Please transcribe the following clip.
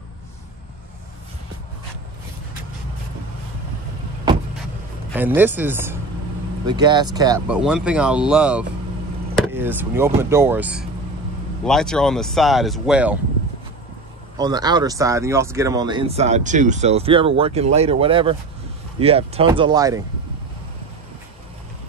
And this is the gas cap, but one thing I love is when you open the doors, lights are on the side as well. On the outer side, and you also get them on the inside too. So if you're ever working late or whatever, you have tons of lighting.